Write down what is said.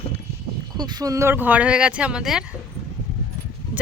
খুব সুন্দর ঘর হয়ে গেছে আমাদের।